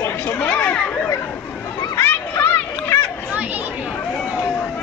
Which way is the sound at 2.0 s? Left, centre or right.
Left.